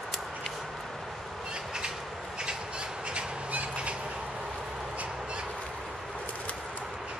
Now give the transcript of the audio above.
(no speech)